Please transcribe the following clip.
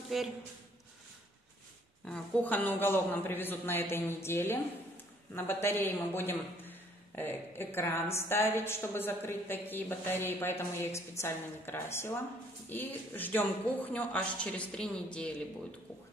Теперь кухонный уголок нам привезут на этой неделе. На батарее мы будем экран ставить, чтобы закрыть такие батареи, поэтому я их специально не красила. И ждем кухню, аж через 3 недели будет кухня.